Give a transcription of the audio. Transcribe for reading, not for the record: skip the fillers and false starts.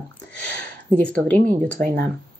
где в то время идет война.